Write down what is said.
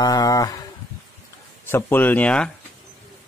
Sepulnya.